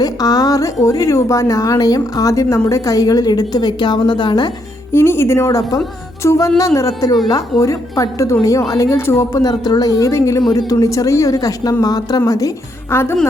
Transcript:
6 1 രൂപ നാണയം ആദ്യം നമ്മുടെ കൈകളിൽ എടുത്തു വെക്കാവുന്നതാണ്. ഇനി ഇതിനോടൊപ്പം ചുവന്ന നിറത്തിലുള്ള ഒരു പട്ടുതുണിയോ അല്ലെങ്കിൽ ചുവപ്പ് നിറത്തിലുള്ള ഏതെങ്കിലും ഒരു തുണി, ചെറിയൊരു കഷ്ണം മാത്രം മതി. അതും.